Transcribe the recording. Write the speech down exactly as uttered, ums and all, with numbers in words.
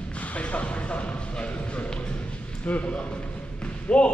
Face up, face up. Whoa.